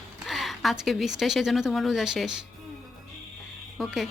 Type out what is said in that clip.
আজকে 20টা, সেজন্য তোমার রোজা শেষ। ওকে।